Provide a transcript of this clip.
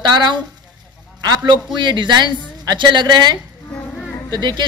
बता रहा हूँ आप लोग को ये डिज़ाइंस अच्छे लग रहे हैं। तो देखिए।